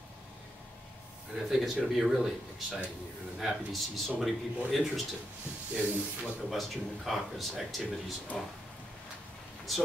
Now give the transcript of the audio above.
And I think it's going to be a really exciting year, and I'm happy to see so many people interested in what the Western Caucus activities are. So.